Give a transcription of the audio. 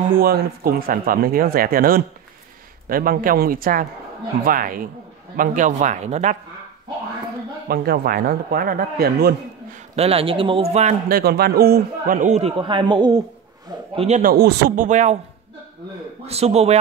Mua cùng sản phẩm này thì nó rẻ tiền hơn. Đấy, băng keo ngụy trang, vải, băng keo vải nó đắt, băng keo vải nó quá là đắt tiền luôn. Đây là những cái mẫu van, đây còn van U, van U thì có hai mẫu U. Thứ nhất là U Superbell. Superbell.